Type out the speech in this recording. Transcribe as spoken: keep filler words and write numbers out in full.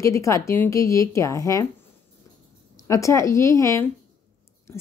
के दिखाती हूँ कि ये क्या है। अच्छा, ये हैं।